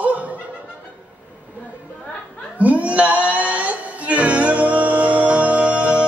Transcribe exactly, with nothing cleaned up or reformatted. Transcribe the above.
Night through.